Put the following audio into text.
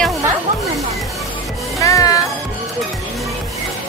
না।